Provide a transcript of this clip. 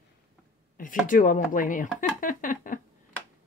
If you do, I won't blame you.